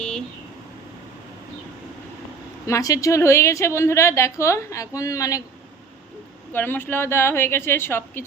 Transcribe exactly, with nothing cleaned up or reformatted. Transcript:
মাছের ঝোল হয়ে গেছে বন্ধুরা, দেখো এখন মানে গরম মশলাও দেওয়া হয়ে গেছে সব কিছু।